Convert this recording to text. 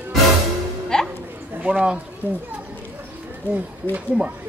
Eh? Ukona kuma.